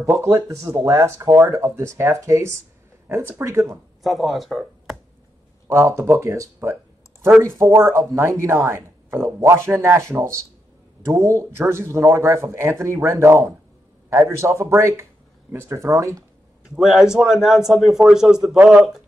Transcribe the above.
Booklet. This is the last card of this half case, and it's a pretty good one. It's not the last card. Well, the book is, but 34 of 99 for the Washington Nationals. Dual jerseys with an autograph of Anthony Rendon. Have yourself a break, Mr. Throni. Wait, I just want to announce something before he shows the book.